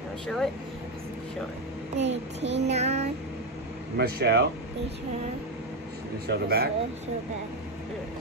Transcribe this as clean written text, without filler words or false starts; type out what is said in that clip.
You wanna show it? Show it. Tina. Michelle. Michelle the back.